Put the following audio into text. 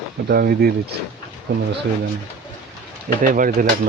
ওটা আমি দিয়ে দিচ্ছি, কোনো অসুবিধা নেই। এটাই বাড়ি তাহলে আপনার।